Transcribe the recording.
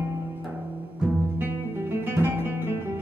(no speech)